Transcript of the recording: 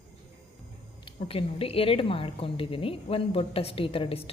Okay, ನೋಡಿ, ಎರಡು ಮಾಡ್ಕೊಂಡಿದ್ದೀನಿ. ಒಂದು ಬೊಟ್ಟಷ್ಟು ಈ ಥರ ಡಿಸ್ಟೆನ್ಸ್.